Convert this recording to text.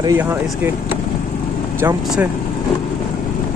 यहाँ इसके जंप्स है।